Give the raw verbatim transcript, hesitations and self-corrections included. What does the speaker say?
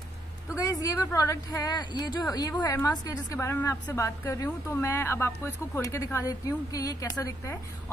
तो गाइज ये वो प्रोडक्ट है, ये जो ये वो हेयर मास्क है जिसके बारे में मैं आपसे बात कर रही हूँ। तो मैं अब आपको इसको खोल के दिखा देती हूँ कि ये कैसा दिखता है।